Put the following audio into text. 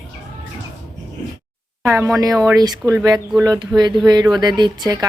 মনে ওর স্কুল ব্যাগগুলো ধুয়ে ধুয়ে রোদে দিচ্ছে।